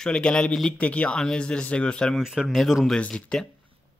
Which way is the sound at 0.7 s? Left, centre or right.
Left.